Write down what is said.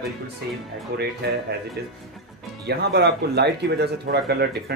बिल्कुल same accurate है as it is. यहाँ पर आपको लाइट की वजह से थोड़ा कलर डिफरेंट।